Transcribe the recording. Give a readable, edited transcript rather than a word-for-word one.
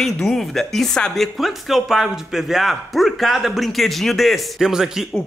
Em dúvida em saber quanto que eu pago de IPVA por cada brinquedinho desse. Temos aqui o